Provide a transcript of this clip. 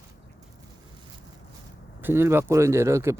비닐 밖으로 이제 이렇게.